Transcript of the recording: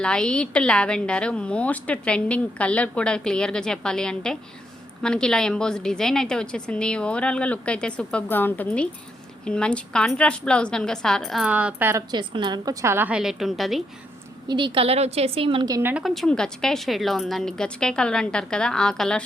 Light lavender, most trending colour కూడా క్లియర్గా చెప్పాలి అంటే. మనకి ఇలా ఎంబోజ్ డిజైన్ అయితే వచ్చేసింది. ఓవరాల్గా లుక్ అయితే సూపర్గా ఉంటుంది. అండ్ మంచి కాంట్రాస్ట్ బ్లౌజ్ కనుక ప్యారప్ చేసుకున్నారనుకో చాలా హైలైట్ ఉంటుంది. ఇది కలర్ వచ్చేసి మనకి ఏంటంటే కొంచెం గచ్చకాయ షేడ్లో ఉందండి. గచ్చకాయ కలర్ అంటారు కదా, ఆ కలర్.